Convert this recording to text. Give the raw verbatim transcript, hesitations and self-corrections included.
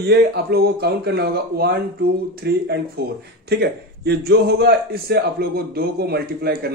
ये आप लोगों को काउंट करना होगा one two three and four, ठीक है। ये जो होगा इससे आप लोगों को दो को मल्टीप्लाई करना।